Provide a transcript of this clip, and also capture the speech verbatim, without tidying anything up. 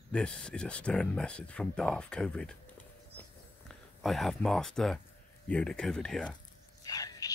This is a stern message from Darth COVID. I have Master Yoda COVID here.